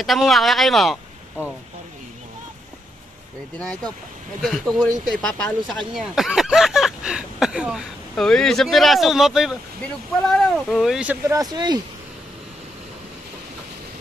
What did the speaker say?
Kita mo nga, kuya kayo mo. Oh. Pwede na ito. Pwede itong huling ito, ipapalo sa kanya. Uy, isang piraso, mapay. Bilog pala, no? Uy, isang piraso eh.